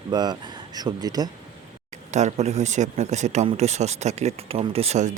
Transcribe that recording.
বা সবজিটা। তারপরে হয়েছে আপনার কাছে টমেটো সস থাকলে একটু টমেটো সস।